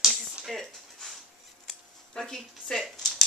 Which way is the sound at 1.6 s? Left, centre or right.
Centre.